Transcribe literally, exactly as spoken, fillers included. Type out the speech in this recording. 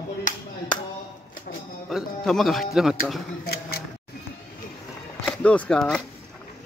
あれ、玉が入ってなかった。どうですか？